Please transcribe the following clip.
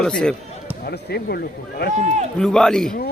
Save. ভালো save করলো খুব। আবার কুলু। কুলুবালি।